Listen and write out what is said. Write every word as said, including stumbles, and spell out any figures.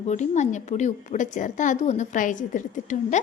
പൊടി, മഞ്ഞൾപ്പൊടി, ഉപ്പൂടെ ചേർത്ത് അതും ഒന്ന് ഫ്രൈ ചെയ്തെടുത്തിട്ടുണ്ട്.